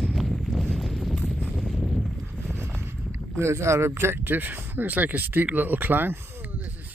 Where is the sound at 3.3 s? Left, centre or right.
Right.